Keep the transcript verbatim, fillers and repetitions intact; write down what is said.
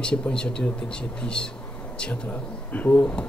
एक सय पैँसठी र तिन सय तिस क्षेत्रको।